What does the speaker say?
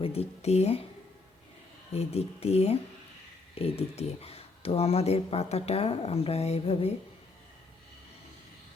ওই দিক দিয়ে, এই দিক দিয়ে, এই দিক দিয়ে। তো আমাদের পাতাটা আমরা এভাবে।